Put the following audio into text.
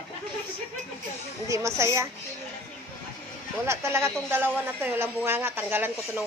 Hindi masaya. Wala talaga tong dalawa na to, eh. Walang bunganga. Tanggalan ko to ng